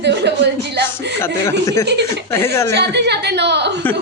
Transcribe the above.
বলছিলাম। সাথে সাথে। সাথে সাথে নো।